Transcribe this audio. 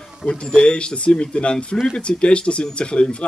Und die Idee ist, dass sie miteinander fliegen. Seit gestern sind sie ein bisschen im